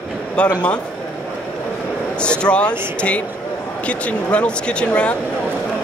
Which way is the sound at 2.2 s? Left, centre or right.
Centre.